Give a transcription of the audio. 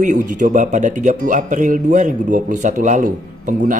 Uji coba pada 30 April 2021 lalu, penggunaan